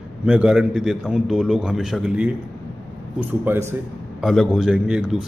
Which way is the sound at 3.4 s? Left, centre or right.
Centre.